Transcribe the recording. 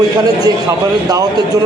ওইখানে যে খাবারের দাওয়াতের জন্য।